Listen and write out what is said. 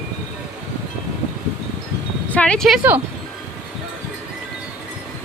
650।